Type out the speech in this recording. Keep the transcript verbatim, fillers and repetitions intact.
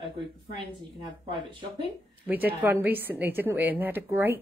a group of friends and you can have private shopping. Um, We did one recently, didn't we? And they had a great